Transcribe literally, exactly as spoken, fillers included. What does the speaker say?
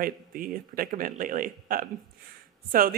Quite the predicament lately. Um, so.